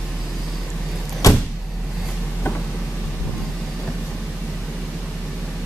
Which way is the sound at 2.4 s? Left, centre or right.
Left.